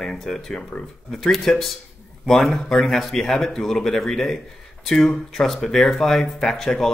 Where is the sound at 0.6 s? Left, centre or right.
Left.